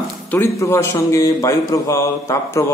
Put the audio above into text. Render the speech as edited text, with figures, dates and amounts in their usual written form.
তড়িৎ প্রবাহের সঙ্গে বায়ু প্রবাহ, তাপ প্রবাহ।